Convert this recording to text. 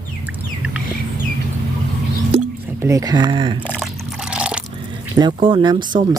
ใส่ไปเลยค่ะ แล้วก็น้ำส้ม